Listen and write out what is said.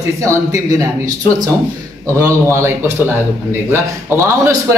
चाहिँ अन्तिम दिन हामी सोध्छौँ ओभरअल उहाँलाई कस्तो लाग्यो भन्ने कुरा। अब आउनुहोस्।